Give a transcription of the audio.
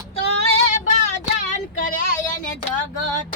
તો એ ભજન કર્યા એને જગત.